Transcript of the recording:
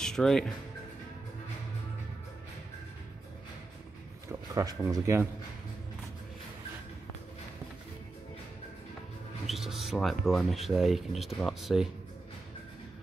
Straight. Got the crash bungs again. Just a slight blemish there, you can just about see.